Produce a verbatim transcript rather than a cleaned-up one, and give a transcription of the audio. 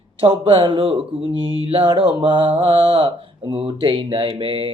ထောက်ပံ့လို့အကူညီလာတော့မှအငိုတိတ်နိုင်မယ်။